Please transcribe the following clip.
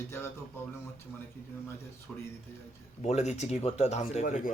জায়গাতেও প্রবলেম হচ্ছে, মানে কিছু মাঝে সরিয়ে দিতে চাইছে। বলে দিচ্ছি কী করতে হয়, ধাম।